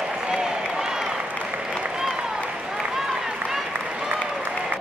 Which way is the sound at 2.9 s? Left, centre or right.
Centre.